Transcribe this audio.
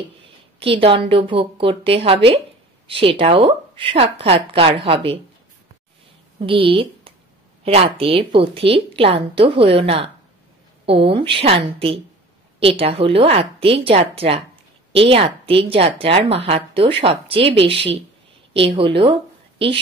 কি দণ্ড ভোগ করতে হবে সেটাও সাক্ষাৎকার হবে। গীত, রাতের পথিক ক্লান্ত হয়েও না। ওম শান্তি। এটা হলো আত্মিক যাত্রা। এই আত্মিক যাত্রার মাহাত্ম্য সবচেয়ে বেশি। এ হলো।